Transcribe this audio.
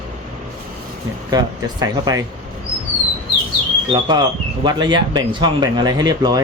เนี่ยก็จะใส่เข้าไป แล้วก็วัดระยะแบ่งช่องแบ่งอะไรให้เรียบร้อย